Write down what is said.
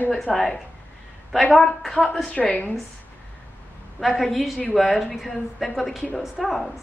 It looks like. But I can't cut the strings like I usually would because they've got the cute little stars.